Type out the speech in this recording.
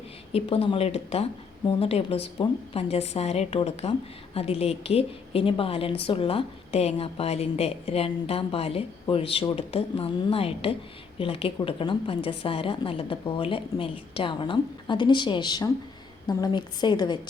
ഇപ്പോൾ നമ്മളെടുത്ത 3 table spoon പഞ്ചസാര ഇട്ട് കൊടുക്കാം. അതിലേക്ക് ഇനി ബാലൻസുള്ള തേങ്ങാപ്പാലിന്റെ രണ്ടാം പാല് ഒഴിച്ചു കൊടുത്ത് നന്നായിട്ട് ഇളക്കി കൊടുക്കണം. പഞ്ചസാര നല്ലതുപോലെ മെൽറ്റാവണം. അതിനുശേഷം നമ്മൾ മിക്സ് ചെയ്ത് വെച്ച